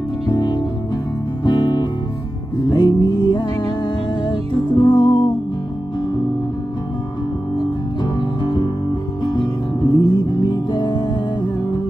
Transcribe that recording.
Lay me at the throne. Leave me there.